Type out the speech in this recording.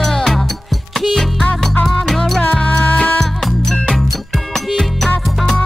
Keep us on the run. Keep us on.